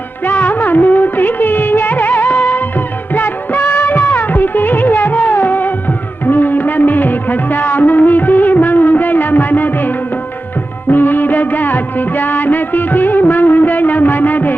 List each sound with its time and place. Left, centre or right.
0.3 s music of bollywood: left
6.2 s music: left
10.9 s music of bollywood: left